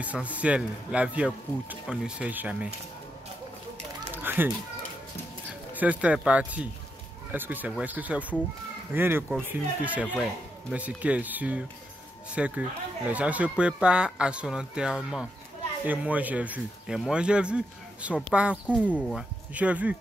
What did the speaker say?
Essentiel, la vie est courte, on ne sait jamais. Cette est partie. Est-ce que c'est vrai? Est-ce que c'est faux? Rien ne confirme que c'est vrai. Mais ce qui est sûr, c'est que les gens se préparent à son enterrement. Et moi, j'ai vu. Et moi, j'ai vu son parcours. J'ai vu.